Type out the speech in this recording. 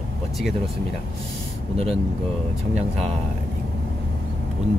멋지게 들었습니다. 오늘은 그 청량사 본.